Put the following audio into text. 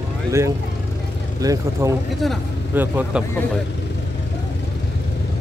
Leng khawthawng vel pawh an tam khawp mai.